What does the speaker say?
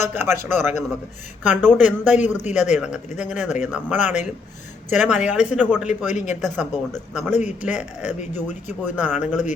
ഭക്ഷണം ഇറങ്ങും നമുക്ക്. കണ്ടുകൊണ്ട് എന്തായാലും ഈ വൃത്തിയില്ലാതെ ഇറങ്ങത്തില്ല. ഇതെങ്ങനെയാണെന്നറിയാം, നമ്മളാണേലും ചില മലയാളീസിന്റെ ഹോട്ടലിൽ പോയാലും ഇങ്ങനത്തെ സംഭവമുണ്ട്. നമ്മൾ വീട്ടിലെ ജോലിക്ക് പോയിരുന്ന ആണുങ്ങൾ.